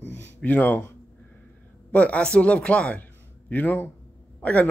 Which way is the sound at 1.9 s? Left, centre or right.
Centre.